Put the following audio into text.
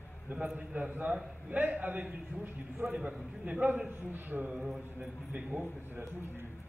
De Patrick Davezac, mais avec une souche qui, une fois n'est pas coutume, n'est pas une souche originelle du Pécos, mais c'est la souche du